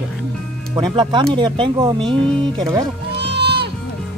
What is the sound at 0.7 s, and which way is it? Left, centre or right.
Speech, centre.